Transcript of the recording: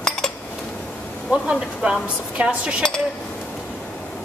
100 grams of caster sugar.